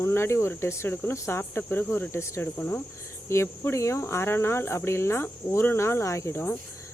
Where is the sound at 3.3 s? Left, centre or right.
Left.